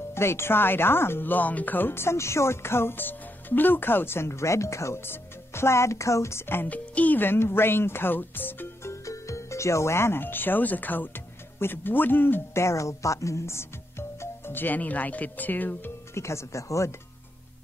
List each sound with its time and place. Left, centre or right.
0.1 s speech: left
5.0 s speech: left
6.7 s speech: left
8.8 s speech: left
12.5 s speech: left
16.2 s speech: left